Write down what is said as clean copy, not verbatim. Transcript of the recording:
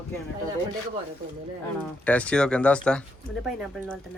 Taste ചെയ്ത് നോക്ക്, എന്താ അവസ്ഥ? ഇത് പൈനാപ്പിളിന് പോലെ തന്നെ.